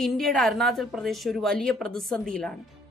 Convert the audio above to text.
ഇന്ത്യയുടെ അരുണാചൽ പ്രദേശ് ഒരു വലിയ പ്രതിസന്ധിയിലാണ്.